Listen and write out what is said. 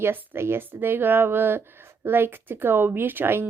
Yesterday, Yesterday Gravel, Lake Tykawa Beach. I